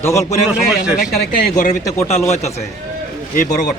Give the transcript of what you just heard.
দখল করে রেখা রেখা এই ঘরের ভিতরে কোটা লোয়াইতেছে এই বড় ঘর।